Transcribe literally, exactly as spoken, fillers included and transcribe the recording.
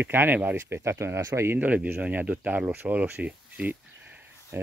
Il cane va rispettato nella sua indole, bisogna adottarlo solo se si.